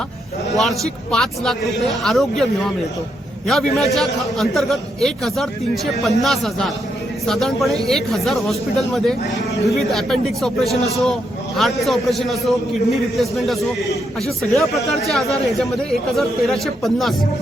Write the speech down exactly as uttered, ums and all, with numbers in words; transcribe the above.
वार्षिक पाच लाख रुपये आरोग्य विमा मिळतो. या विम्याच्या ख- अंतर्गत एक हजार तीनशे पन्नास हजार, साधारणपणे एक हजार हॉस्पिटलमध्ये विविध अपेंडिक्स ऑपरेशन असो, हार्टचं ऑपरेशन असो, किडनी रिप्लेसमेंट असो, असे सगळ्या प्रकारचे आजार याच्यामध्ये एक हजार तेराशे पन्नास.